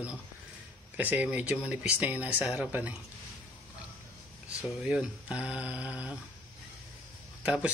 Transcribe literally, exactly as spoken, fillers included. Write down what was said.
No? Kasi medyo manipis na yung nasa harapan eh. So yun. Uh, tapos.